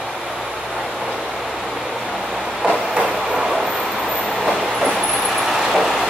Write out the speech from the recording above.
(no speech)